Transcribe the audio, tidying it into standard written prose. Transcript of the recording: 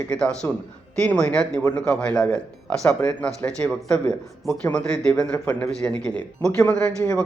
शक्यता असून 3 महिन्यात निवडणुका व्हायला हव्यात असा प्रयत्न असल्याचे वक्तव्य मुख्यमंत्री देवेंद्र फडणवीस यांनी केले. मुख्यमंत्र्यांचे हे.